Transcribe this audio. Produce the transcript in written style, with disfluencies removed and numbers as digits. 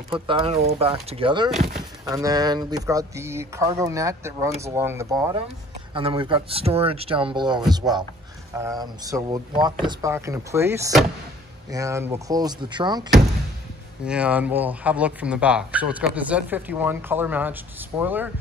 Put that all back together. And then we've got the cargo net that runs along the bottom. And then we've got storage down below as well. So we'll lock this back into place and we'll close the trunk and we'll have a look from the back. So it's got the Z51 color matched spoiler.